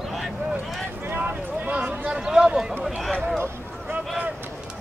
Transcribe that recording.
Come on, we got a double.